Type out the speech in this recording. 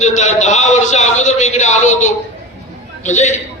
देत आहे. 10 वर्ष अगोदर मी इकडे आलो होतो, म्हणजे.